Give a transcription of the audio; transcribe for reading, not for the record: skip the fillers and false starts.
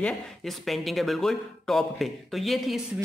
है इस पेंटिंग के बिल्कुल टॉप पे। तो ये थी इस।